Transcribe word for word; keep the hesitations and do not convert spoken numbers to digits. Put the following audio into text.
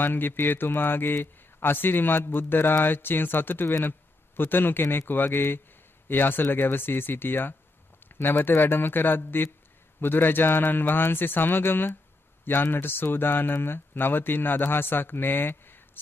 තමන්ගේ පියතුමාගේ අසිරිමත් බුද්ධ රාජ්‍යයෙන් සතුටු වෙන පුතණු කෙනෙක් වගේ ඒ අසල ගැවසී සිටියා. නැවත වැඩම කරද්දිත් බුදුරජාණන් වහන්සේ සමගම යන්නට සූදානම, නවතින්න අදහසක් නෑ.